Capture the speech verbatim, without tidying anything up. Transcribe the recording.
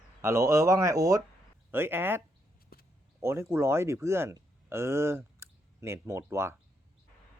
ฮัลโหลเออว่าไงโอ๊ตเฮ้ยแอด โอนให้กูร้อยดิเพื่อน เออ เน็ตหมดว่ะ